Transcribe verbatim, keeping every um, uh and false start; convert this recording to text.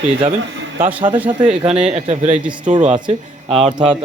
পেয়ে যাবেন। তার সাথে সাথে এখানে একটা ভ্যারাইটি স্টোরও আছে, অর্থাৎ।